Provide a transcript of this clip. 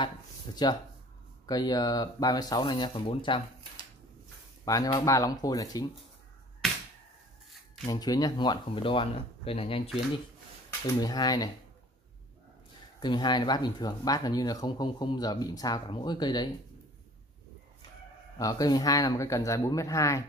Được chưa? Cây 36 này nha, còn 400. Bán cho bác ba lóng phôi là chính. Nhanh chuyến nhá, ngọn không phải đo nữa. Cây này nhanh chuyến đi. Cây 12 này. Cây 12 này bát bình thường, bát gần như là không giờ bị sao cả mỗi cây đấy. Cây 12 là một cây cần dài 4m2.